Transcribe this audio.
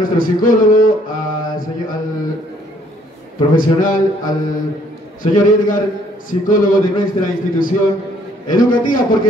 Nuestro psicólogo, al profesional, al señor Edgar, psicólogo de nuestra institución educativa, porque